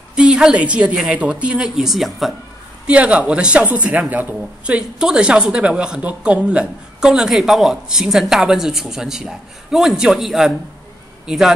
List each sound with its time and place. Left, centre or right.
0.1 s a woman's voice: centre
2.9 s speech: centre